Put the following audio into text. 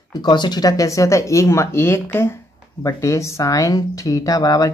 कि cosec theta कैसे होता है, एक बटे साइन थीटा बराबर।